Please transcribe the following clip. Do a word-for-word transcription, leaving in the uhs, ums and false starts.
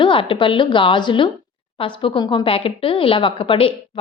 అరటిపళ్ళు, గాజులు, పసుపు కుంకుమ ప్యాకెట్, ఇలా వక్కపడి.